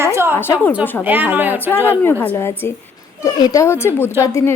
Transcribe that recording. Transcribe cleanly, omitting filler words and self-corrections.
আশা করবো সবাই ভালো আছো আর আমিও ভালো আছি। তো এটা হচ্ছে বুধবার দিনের।